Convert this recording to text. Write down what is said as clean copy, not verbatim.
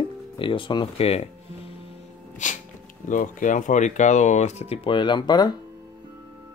Ellos son los que han fabricado este tipo de lámpara.